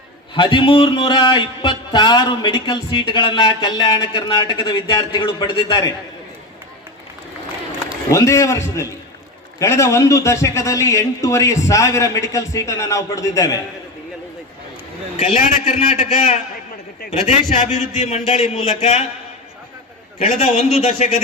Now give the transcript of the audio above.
1326 medical ಸೀಟ್ಗಳನ್ನ ಕಲ್ಯಾಣ ಕರ್ನಾಟಕದ ವಿದ್ಯಾರ್ಥಿಗಳು ಪಡೆದಿದ್ದಾರೆ ಒಂದೇ ವರ್ಷದಲ್ಲಿ. ಕಳೆದ ಒಂದು ದಶಕದಲ್ಲಿ 8,500 ಮೆಡಿಕಲ್ ಸೀಟನ್ನು ನಾವು ಪಡೆದಿದ್ದೇವೆ. ಕಲ್ಯಾಣ ಕರ್ನಾಟಕ ಪ್ರದೇಶ ಅಭಿವೃದ್ಧಿ ಮಂಡಳಿ ಮೂಲಕ ಕಳೆದ ಒಂದು ದಶಕದಿಂದ.